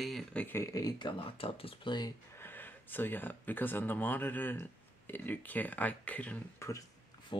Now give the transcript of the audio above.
Aka the laptop display. So yeah, because on the monitor, you can't, I couldn't put full.